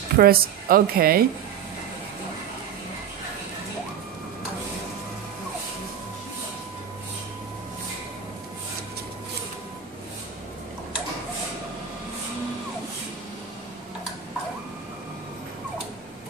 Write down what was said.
Press OK.